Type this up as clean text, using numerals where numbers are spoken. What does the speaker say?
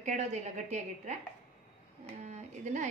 ಕೆಡೋದಿಲ್ಲ ಗಟ್ಟಿಯಾಗಿಟ್ಟರೆ. ಇದನ್ನು.